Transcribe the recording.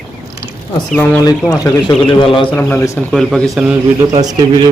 আসসালামু আলাইকুম, আশা করি সকলে ভালো আছেন। আপনারা দেখছেন কোয়েল পাখি চ্যানেলের ভিডিও। তো আজকে ভিডিও।